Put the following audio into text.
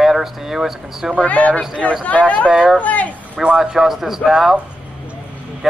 Matters to you as a consumer, it matters to you as a taxpayer. We want justice now.